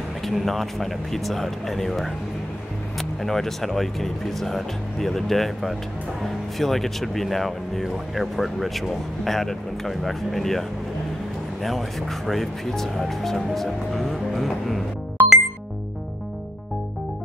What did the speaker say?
I cannot find a Pizza Hut anywhere. I know I just had all-you-can-eat Pizza Hut the other day, but I feel like it should be now a new airport ritual. I had it when coming back from India, and now I crave Pizza Hut for some reason.